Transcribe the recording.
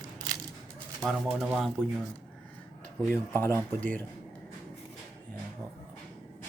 Para maunawaan po nyo, ito po yung pangalawang poder. Ayan po.